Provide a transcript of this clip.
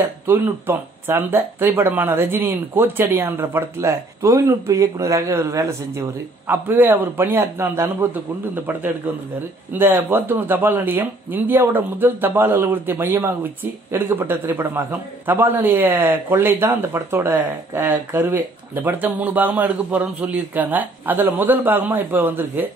தொழில்நுட்பம் சார்ந்த திரைப்படமான ரஜினியின் கோச்சடையான்ற படத்துல தொழில்நுட்ப இயக்குநராக அவர் வேலை செஞ்சவர். அப்பவே அவர் பணியாற்றின அந்த அனுபவத்தை கொண்டு இந்த படத்தை எடுக்க வந்திருக்காரு. இந்த போத்தனூர் தபால் நிலையம் இந்தியாவோட முதல் தபால் அலுவலகத்தை மையமாக வச்சு எடுக்கப்பட்ட திரைப்படமாகும். தபால் நிலைய கொள்ளை தான் இந்த படத்தோட கருவே. இந்த படத்தை 3 பாகமா எடுக்க போறோம்னு சொல்லியிருக்காங்க. அதுல முதல் பாகமா இப்ப வந்திருக்கு.